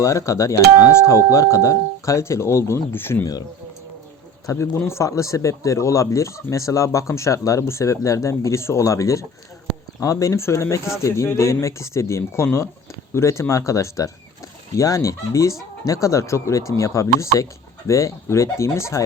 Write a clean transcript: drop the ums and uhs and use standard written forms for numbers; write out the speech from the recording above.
Kadar, yani anaç tavuklar kadar kaliteli olduğunu düşünmüyorum. Tabi bunun farklı sebepleri olabilir. Mesela bakım şartları bu sebeplerden birisi olabilir. Ama benim söylemek istediğim, değinmek istediğim konu üretim arkadaşlar. Yani biz ne kadar çok üretim yapabilirsek ve ürettiğimiz